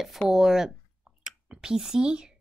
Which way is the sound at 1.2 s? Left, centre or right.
Centre.